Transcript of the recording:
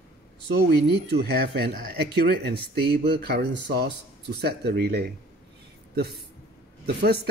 So we need to have an accurate and stable current source to set the relay. The first